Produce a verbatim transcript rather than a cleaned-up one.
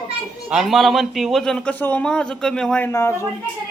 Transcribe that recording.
आणि मला म्हणते वजन कसं हो माझं कमी व्हायना अजून.